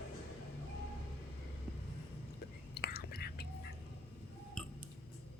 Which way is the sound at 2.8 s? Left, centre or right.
Left.